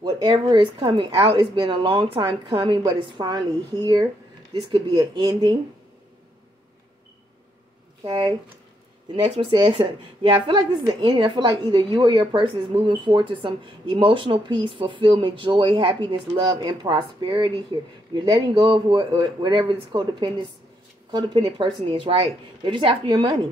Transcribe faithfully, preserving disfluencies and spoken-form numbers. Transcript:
Whatever is coming out, it's been a long time coming, but it's finally here. This could be an ending. Okay. The next one says, yeah, I feel like this is the ending. I feel like either you or your person is moving forward to some emotional peace, fulfillment, joy, happiness, love, and prosperity here. You're letting go of what, whatever this codependent, codependent person is, right? They're just after your money.